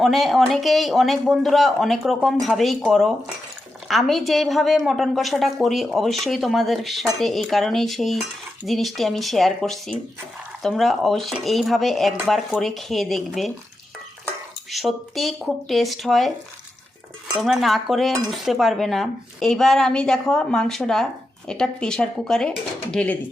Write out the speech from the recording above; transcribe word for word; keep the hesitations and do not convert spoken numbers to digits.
অনেক অনেকেই অনেক বন্ধুরা অনেক রকমভাবেই করো। আমি যেইভাবে মটন কষাটা করি অবশ্যই তোমাদের সাথে এই কারণেই সেই জিনিসটি আমি শেয়ার করছি। তোমরা অবশ্যই এইভাবে একবার করে খেয়ে দেখবে, সত্যিই খুব টেস্ট হয়, তোমরা না করে বুঝতে পারবে না। এইবার আমি দেখো মাংসটা এটা প্রেশার কুকারে ঢেলে দিচ্ছি।